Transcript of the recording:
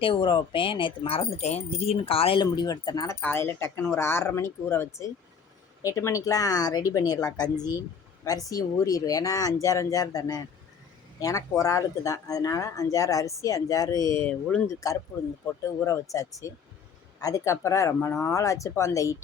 ஊற வைப்பேன். நேற்று மறந்துட்டேன். திடீர்னு காலையில் முடிவு எடுத்தனால காலையில் டக்குன்னு ஒரு 6:30 மணிக்கு ஊற வச்சு 8 மணிக்கெலாம் ரெடி பண்ணிடலாம் கஞ்சி. அரிசியும் ஊறிடும். ஏன்னா அஞ்சாறு அஞ்சாறு தானே, எனக்கு ஒரு ஆளுக்கு தான். அதனால் அஞ்சாறு அரிசி அஞ்சாறு உளுந்து, கருப்பு உளுந்து போட்டு ஊற வச்சாச்சு. அதுக்கப்புறம் ரொம்ப நாள் ஆச்சுப்பா அந்த.